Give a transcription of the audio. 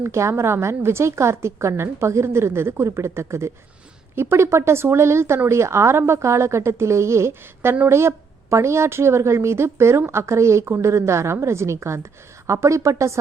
Cameraman Vijay Karthik Kannan பகிர்ந்திருந்தது குறிப்பிடத்தக்கது. இப்படிப்பட்ட சூழலில் தன்னுடைய ஆரம்ப காலகட்டத்திலேயே தன்னுடைய பணியாற்றியவர்கள் மீது பெரும் அக்கறையை கொண்டிருந்தாராம் ரஜினிகாந்த். அப்படிப்பட்ட